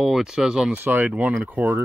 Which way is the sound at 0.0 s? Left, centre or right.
Centre.